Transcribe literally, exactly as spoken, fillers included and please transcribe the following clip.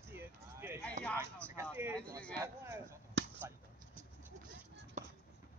哎呀，太坏了。